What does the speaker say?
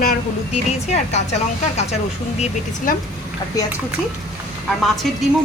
আর হলুদ দিয়ে দিয়েছি, আর কাঁচা লঙ্কা আর কাঁচা রসুন দিয়ে বেটেছিলাম, আর পেঁয়াজ কুচি, আর মাছের ডিমও।